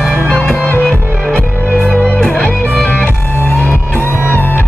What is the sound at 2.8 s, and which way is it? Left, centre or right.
Music, left.